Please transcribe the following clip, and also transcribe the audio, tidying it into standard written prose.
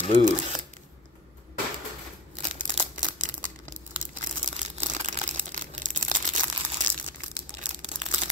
Moved.